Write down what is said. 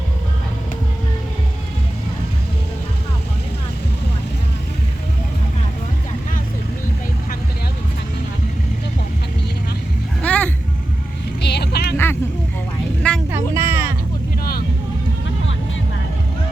ข่าวขอได้มาที่สวยนะคะ อากาศร้อนจัดล่าสุดมีไปพังไปแล้วหนึ่งคันนะคะ เจ้าของคันนี้นะคะ อ่ะ แอร์บ้าง นั่ง นั่งทำหน้า คุณพี่น้อง มันหอนแห้งหลาย